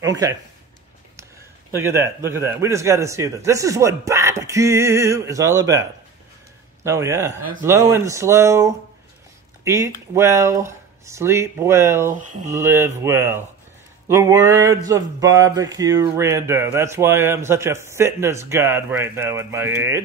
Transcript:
Okay. Look at that. Look at that. We just got to see this. This is what barbecue is all about. Oh, yeah. Low and slow. Eat well. Sleep well. Live well. The words of Barbecue Rando. That's why I'm such a fitness god right now at my age.